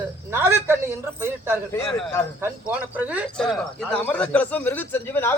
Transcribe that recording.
நாகக்கண்ணி என்று பெயரிட்டார்கள். கண் போன பிறகு இந்த அமிர்த கலசம் மிருக சஞ்சீவி.